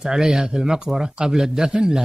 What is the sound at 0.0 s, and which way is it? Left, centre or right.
Speech, centre.